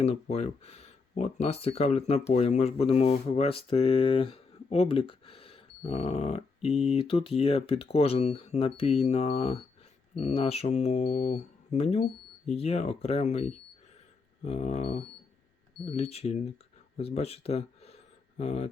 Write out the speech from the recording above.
Напоїв. От нас цікавлять напої. Ми ж будемо вести облік. І тут є під кожен напій на нашому меню є окремий лічильник. Ось бачите,